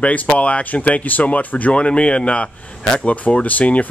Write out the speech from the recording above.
Baseball action. Thank you so much for joining me, and heck, look forward to seeing you for